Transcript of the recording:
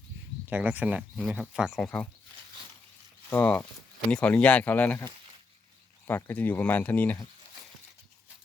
จากลักษณะเห็นไหมครับ ฝักของเขา ก็ตอนนี้ขออนุญาตเขาแล้วนะครับ ฝักก็จะอยู่ประมาณเท่านี้นะครับ